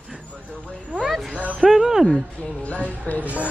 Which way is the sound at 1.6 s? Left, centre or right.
Centre.